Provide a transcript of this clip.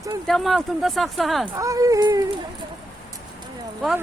Dam altında saksahan. Ay. Vallahi.